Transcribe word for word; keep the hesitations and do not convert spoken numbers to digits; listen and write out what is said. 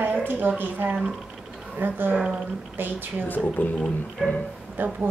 我给他那个 Baytril。 It's open wound. Mm. 都不。